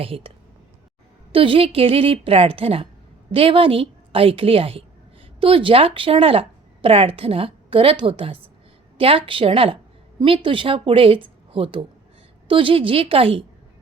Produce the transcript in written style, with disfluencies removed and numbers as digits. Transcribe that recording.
आहेत. तुझी केलेली प्रार्थना देवानी ऐकली आहे. तू ज्या क्षणाला प्रार्थना करत होतास त्या क्षणाला मी तुझ्या पुढेच होतो. तुझी जी काही